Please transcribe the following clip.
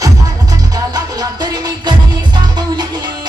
हाताला चटका लागला तरी मी कढई तापवली.